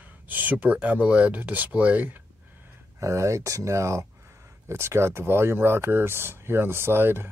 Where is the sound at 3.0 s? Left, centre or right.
Right.